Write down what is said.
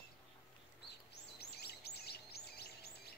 (no speech)